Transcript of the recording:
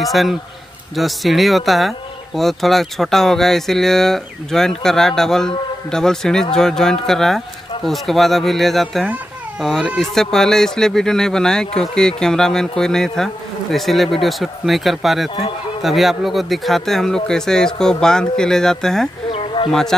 जो सीढ़ी होता है वो थोड़ा छोटा हो गया, इसीलिए ज्वाइंट कर रहा है, डबल डबल सीढ़ी जो ज्वाइंट कर रहा है। तो उसके बाद अभी ले जाते हैं। और इससे पहले इसलिए वीडियो नहीं बनाए क्योंकि कैमरामैन कोई नहीं था, तो इसीलिए वीडियो शूट नहीं कर पा रहे थे। तभी आप लोग को दिखाते हैं हम लोग कैसे इसको बांध के ले जाते हैं माचा।